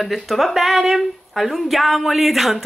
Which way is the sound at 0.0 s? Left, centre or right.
Centre.